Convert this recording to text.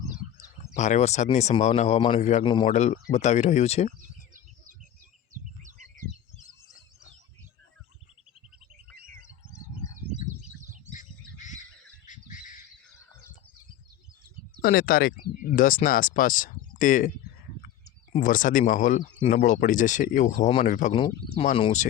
ભારે વરસાદની સંભાવના હવામાન વિભાગનું મોડલ બતાવી રહ્યું છે. અને તારીખ 10ના આસપાસ તે વરસાદી માહોલ નબળો પડી જશે એવું હવામાન વિભાગનું માનવું છે.